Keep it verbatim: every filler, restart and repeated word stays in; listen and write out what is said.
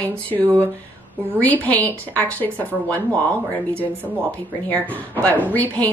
To repaint, actually, except for one wall. We're gonna be doing some wallpaper in here, but repaint.